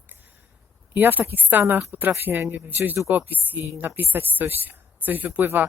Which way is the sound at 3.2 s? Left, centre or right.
Right.